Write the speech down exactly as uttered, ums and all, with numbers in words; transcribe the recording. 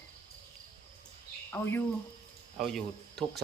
เอาอยู่ เอาอยู่ทุก